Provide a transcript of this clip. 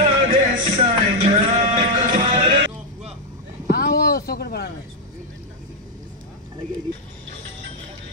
हाँ वो सॉकेट बना रहा।